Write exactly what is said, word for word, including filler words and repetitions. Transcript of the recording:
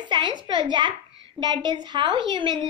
Science project, that is how human